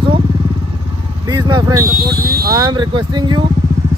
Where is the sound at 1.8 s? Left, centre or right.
Right.